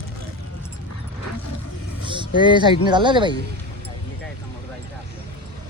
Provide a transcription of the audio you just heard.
हे साईडने चालला रे बाई. काय समोर जायचं आपल्याला.